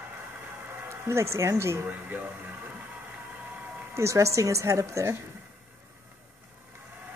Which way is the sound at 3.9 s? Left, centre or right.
Right.